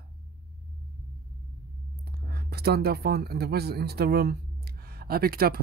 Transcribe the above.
Put down the phone and rushed into the room. I picked up.